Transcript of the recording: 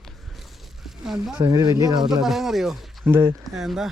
സംഗതി വലിയ കവറിലാണ്. പറയുന്നറിയോ? എന്ത്? എന്താ?